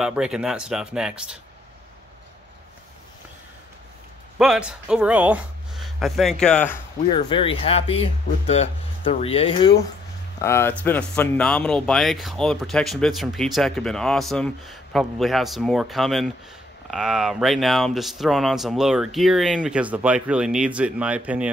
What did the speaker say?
About breaking that stuff next. But overall, I think we are very happy with the Rieju. It's been a phenomenal bike. All the protection bits from P-Tech have been awesome. Probably have some more coming. Right now, I'm just throwing on some lower gearing because the bike really needs it, in my opinion.